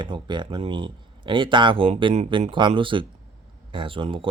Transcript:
68 มันมี อันนี้ตาผมเป็นความรู้สึก ส่วนบุคคล